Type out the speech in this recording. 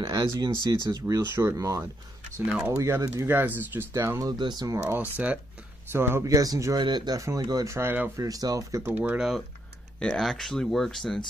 And as you can see, it says ReelShort mod. So now all we gotta do, guys, is just download this and we're all set. So I hope you guys enjoyed it. Definitely go and try it out for yourself. Get the word out. It actually works and it's